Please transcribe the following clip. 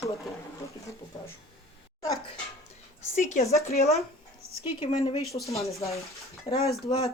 То тоді покажу. Так, сік я закрила. Скільки в мене вийшло, сама не знаю. Раз, два,